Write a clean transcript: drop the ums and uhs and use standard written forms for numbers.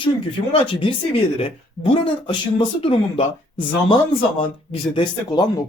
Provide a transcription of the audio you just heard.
Çünkü Fibonacci 1 seviyeleri buranın aşılması durumunda zaman zaman bize destek olan nokta.